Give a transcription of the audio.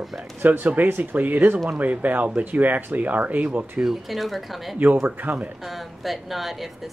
Back. So basically, it is a one-way valve, but you actually are able to... You can overcome it. You overcome it. But not if the